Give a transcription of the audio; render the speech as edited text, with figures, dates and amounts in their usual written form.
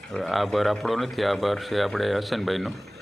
હવે આ ભર આપણો નથી, આ ભર છે આપણે હસનભાઈનો.